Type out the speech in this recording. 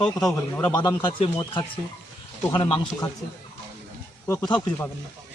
কোথাও খুঁজবে না। ওরা বাদাম খাচ্ছে, মদ খাচ্ছে, ওখানে মাংস খাচ্ছে, ওরা কোথাও খুঁজে পাবেন না।